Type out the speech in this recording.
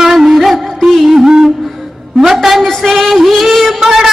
रखती हूँ। वतन से ही बड़ा।